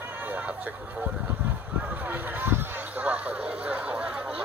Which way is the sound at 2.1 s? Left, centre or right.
Right.